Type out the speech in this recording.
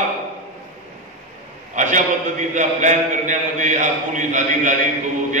अशा पद्धतीचा प्लॅन करण्यामध्ये हा पोलीस अधिकारी तो.